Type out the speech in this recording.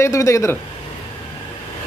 तुम्ही ते तर.